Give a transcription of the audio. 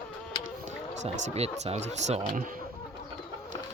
31 32.